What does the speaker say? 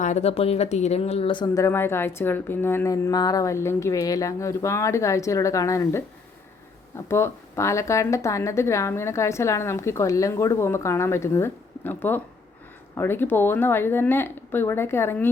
ഭാരതപ്പുഴയുടെ തീരങ്ങളിലുള്ള സുന്ദരമായ കാഴ്ചകൾ, പിന്നെ നെന്മാറ, വല്ലങ്കി വേല, അങ്ങനെ ഒരുപാട് കാഴ്ചകളിവിടെ കാണാനുണ്ട്. അപ്പോൾ പാലക്കാടിന്റെ തനത് ഗ്രാമീണ കാഴ്ചകളാണ് നമുക്ക് ഈ കൊല്ലങ്കോട് പോകുമ്പോൾ കാണാൻ പറ്റുന്നത്. അപ്പോൾ അവിടേക്ക് പോകുന്ന വഴി തന്നെ ഇപ്പോൾ ഇവിടെയൊക്കെ ഇറങ്ങി.